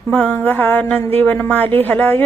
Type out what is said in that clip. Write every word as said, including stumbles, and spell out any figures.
भंग हा नंदी वनमाली. हलायु.